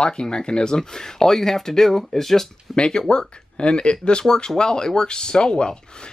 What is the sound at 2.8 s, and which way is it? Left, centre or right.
Speech, left.